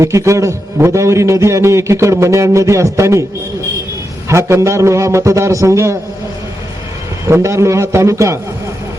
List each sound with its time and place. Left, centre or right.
0.0 s a man's voice: right
4.3 s a man's voice: right
7.3 s a man's voice: right